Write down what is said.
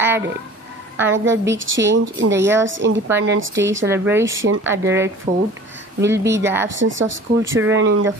Added. Another big change in the year's Independence Day celebration at the Red Fort will be the absence of school children in the